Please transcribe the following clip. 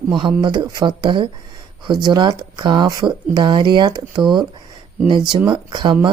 Muhammad, Fath, Hujurat, Qaf, Dhariyat, Tur, Najm, Qamar.